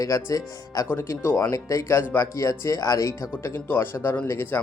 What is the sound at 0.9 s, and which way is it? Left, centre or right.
Speech, left.